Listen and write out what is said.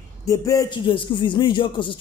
Dey pay children school fees, make you just concentrate.